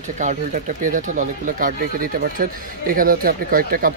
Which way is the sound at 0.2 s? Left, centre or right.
Right.